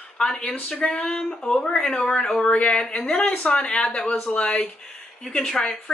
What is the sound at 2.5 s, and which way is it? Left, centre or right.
Speech, left.